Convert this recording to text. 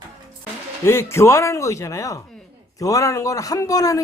여기 교환하는 거 있잖아요. 교환하는 건 한 번 하는.